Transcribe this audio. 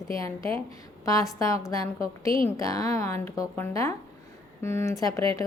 అంటే పాస్తా ఒకదానికొకటి ఇంకా అంటుకోకుండా సపరేట్గా.